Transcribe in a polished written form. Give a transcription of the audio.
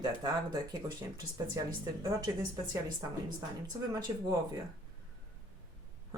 Tak? Do jakiegoś, nie wiem, czy specjalisty, raczej to jest specjalista moim zdaniem. Co wy macie w głowie?